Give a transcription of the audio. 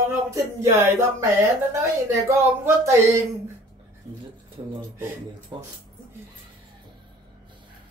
Không xin về thăm mẹ, nó nói gì nè con không có tiền. Rất thương tội nghiệp quá.